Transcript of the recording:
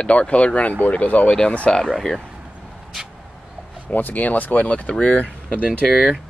Dark colored running board that goes all the way down the side right here. Once again, let's go ahead and look at the rear of the interior.